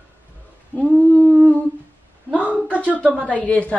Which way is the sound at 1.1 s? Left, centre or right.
Centre.